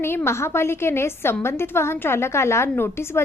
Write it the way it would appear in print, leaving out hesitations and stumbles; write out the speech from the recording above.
महापालिकेने संबंधित वाहन चालकाला नोटीस.